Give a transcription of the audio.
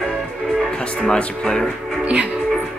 Customize your player. Yeah.